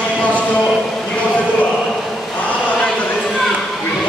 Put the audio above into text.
Paszko, Michał Cebula. A Damian Zawadzki.